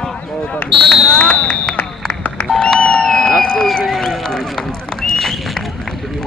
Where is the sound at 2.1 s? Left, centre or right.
Left.